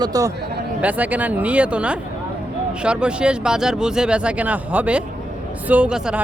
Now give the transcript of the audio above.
তো বেচা কেনা নিয়ে তো না, সর্বশেষ বাজার বুঝে বেচা কেনা হবে চৌগাছার।